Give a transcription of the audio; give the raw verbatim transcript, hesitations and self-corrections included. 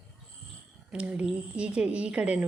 ನೋಡಿ, ಈಚೆ ಈ ಕಡೆ.